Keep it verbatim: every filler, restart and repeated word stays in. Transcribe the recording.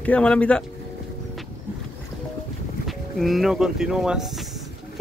Quedamos a la mitad. No continúo más.